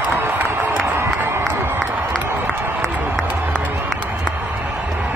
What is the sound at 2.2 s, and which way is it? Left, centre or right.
Run, right.